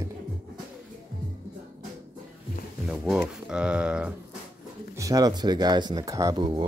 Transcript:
And the wolf. Shout out to the guys in the Kabu.